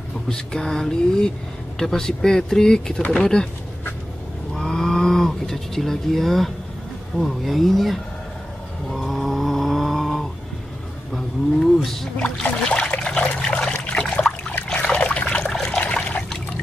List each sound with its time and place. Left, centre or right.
0.3 s speech: centre
4.6 s a sound: centre
7.2 s speech: centre
8.8 s snoring: centre
11.1 s speech: centre
12.2 s trickle: left
15.5 s water: centre